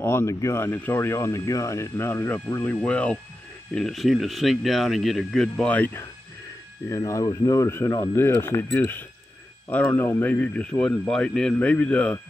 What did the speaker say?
On the gun, it's already on the gun. It mounted up really well, and it seemed to sink down and get a good bite. And I was noticing on this, it just, I don't know, maybe it just wasn't biting in. Maybe the